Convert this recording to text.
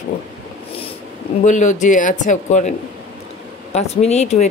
বললো যে আচ্ছা করেন। 5 মিনিট ওয়েট।